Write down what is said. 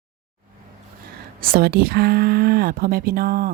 สวัสดีค่ะพ่อแม่พี่น้อง